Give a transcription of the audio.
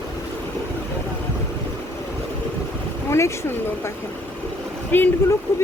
অনেক সুন্দর দেখেন, প্রিন্টগুলো খুবই।